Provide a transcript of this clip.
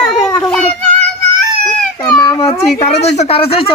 কানামাছি কারে দইছো, কারে চাইছো?